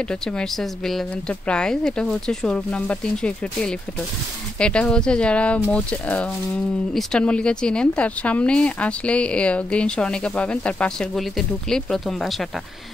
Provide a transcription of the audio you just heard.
এটা হচ্ছে messrs Bilal enterprise. এটা হচ্ছে showroom number 361 elevator. এটা হচ্ছে যারা ইস্টার্ন মল্লিকা চিনেন, তার সামনে আসলেই গ্রিন স্বর্ণিকা পাবেন, তার পাশের গলিতে ঢুকলেই প্রথম বাসাটা।